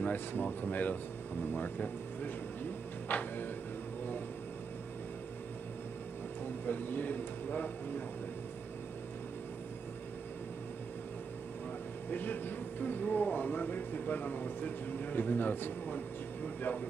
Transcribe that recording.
Nice small tomatoes from the market. Très jolies. Et elles vont accompagner le plat à merveille. Voilà. Et j'ajoute toujours, malgré que c'est pas dans la recette, j'aime bien Even though it's toujours un petit peu d'herbe.